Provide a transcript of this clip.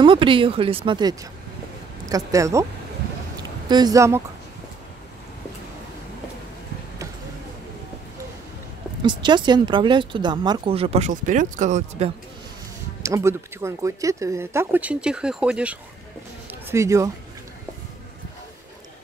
Мы приехали смотреть Кастелло, то есть замок. И сейчас я направляюсь туда. Марко уже пошел вперед, сказал тебе, буду потихоньку идти, ты и так очень тихо ходишь с видео.